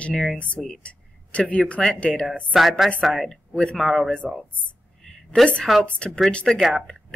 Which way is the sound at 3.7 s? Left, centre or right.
Centre.